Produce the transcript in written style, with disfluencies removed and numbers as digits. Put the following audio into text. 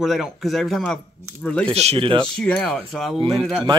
Where they don't, because every time I release it, they shoot it up. Shoot out. So I let it out.